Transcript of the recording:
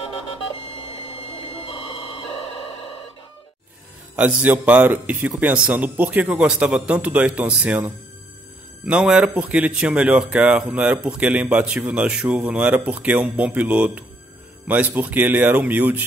Às vezes eu paro e fico pensando por que que eu gostava tanto do Ayrton Senna. Não era porque ele tinha o melhor carro, não era porque ele é imbatível na chuva, não era porque é um bom piloto, mas porque ele era humilde.